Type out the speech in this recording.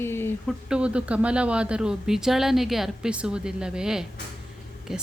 ಹುಟ್ಟುವುದು ಕಮಲವಾದರೂ ಬಿಜಳನಿಗೆ ಅರ್ಪಿಸುವುದಿಲ್ಲವೇ?